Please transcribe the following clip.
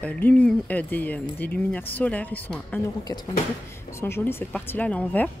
Des luminaires solaires, ils sont à 1,99 €. Ils sont jolis, cette partie-là, elle est en verre.